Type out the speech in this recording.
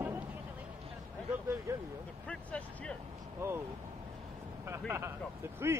He's up there to get me, yo. The princess is here. Oh. The queen, let's go. The queen.